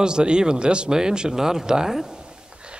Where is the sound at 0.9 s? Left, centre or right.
Right.